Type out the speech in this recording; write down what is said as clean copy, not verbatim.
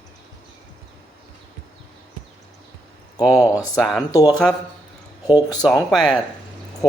ก็ 3 ตัวครับ 628